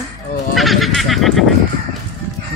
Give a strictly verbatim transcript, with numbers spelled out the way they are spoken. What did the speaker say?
Oo, oh, isa.